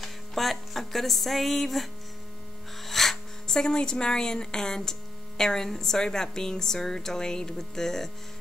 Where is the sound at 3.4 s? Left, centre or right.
Left.